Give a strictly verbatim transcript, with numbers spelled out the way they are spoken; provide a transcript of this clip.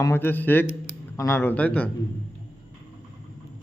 নাম হচ্ছে শেখ আনারুল, তাই তো? হুম।